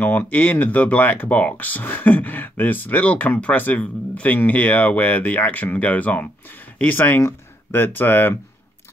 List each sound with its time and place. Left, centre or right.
0.0 s speech: left